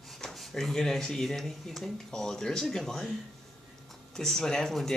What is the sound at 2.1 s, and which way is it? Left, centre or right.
Speech, centre.